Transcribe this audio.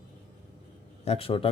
100 টাকা।